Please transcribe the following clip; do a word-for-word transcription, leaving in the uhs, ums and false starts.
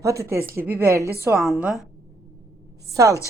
Patatesli, biberli, soğanlı salça.